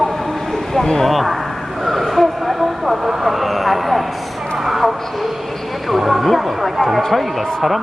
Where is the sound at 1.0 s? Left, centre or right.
Centre.